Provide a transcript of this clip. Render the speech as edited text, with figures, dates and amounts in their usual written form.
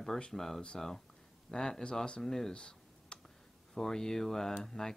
Burst mode. So that is awesome news for you.